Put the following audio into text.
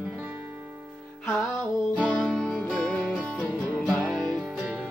How wonderful life is.